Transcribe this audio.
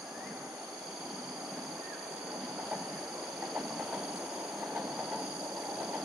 (no speech)